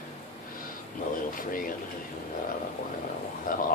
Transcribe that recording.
My little friend.